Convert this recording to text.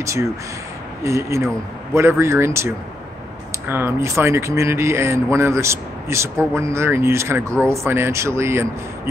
To, you know, whatever you're into. You find your community and one another, you support one another, and you just kind of grow financially, and you